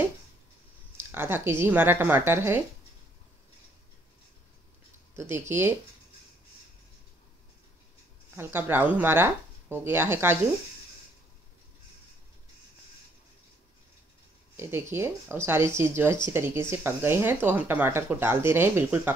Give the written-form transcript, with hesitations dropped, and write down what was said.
आधा केजी हमारा टमाटर है। तो देखिए हल्का ब्राउन हमारा हो गया है काजू, ये देखिए, और सारी चीज़ जो है अच्छी तरीके से पक गए हैं। तो हम टमाटर को डाल दे रहे हैं, बिल्कुल पक।